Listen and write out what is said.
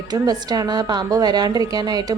ഏറ്റവും ബെസ്റ്റാണ് പാമ്പ് വരാണ്ടിരിക്കാനായിട്ട്.